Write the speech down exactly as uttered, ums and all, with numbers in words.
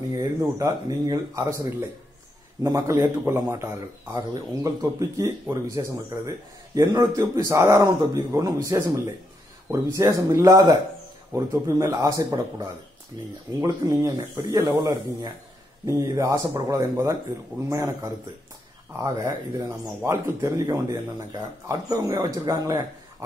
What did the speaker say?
நீங்கள் எரிந்து விட்டால் நீங்கள் அரசர் இல்லை, இந்த மக்கள் ஏற்றுக்கொள்ள மாட்டார்கள். ஆகவே உங்கள் தொப்பிக்கு ஒரு விசேஷம் இருக்கிறது, என்னோட தொப்பி சாதாரண தொப்பி, இதுக்கு ஒன்றும் விசேஷம் இல்லை. ஒரு விசேஷம் இல்லாத ஒரு தொப்பி மேல் ஆசைப்படக்கூடாது. நீங்கள் உங்களுக்கு நீங்கள் பெரிய லெவலில் இருக்கீங்க, நீங்கள் இதை ஆசைப்படக்கூடாது என்பதால் இது உண்மையான கருத்து. ஆக இதில் நம்ம வாழ்க்கையில் தெரிஞ்சுக்க வேண்டியது என்னன்னாக்கா, அடுத்தவங்க வச்சுருக்காங்களே.